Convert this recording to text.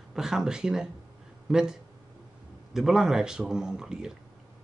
We gaan beginnen met de belangrijkste hormoonklier.